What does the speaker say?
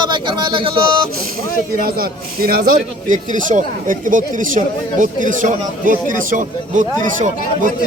3000, 3000, 3100, 3200, 3200, 3200, 3200, 3200।